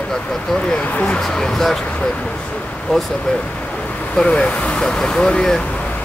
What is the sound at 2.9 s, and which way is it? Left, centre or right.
Speech, centre.